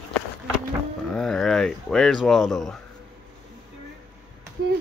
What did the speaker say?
All right, where's Waldo?